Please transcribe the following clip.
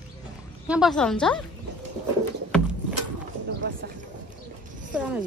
यहाँ बस्दा हुन्छ? बस्छ। कस्तो राम्रो।